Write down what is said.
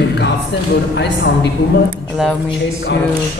Allow me to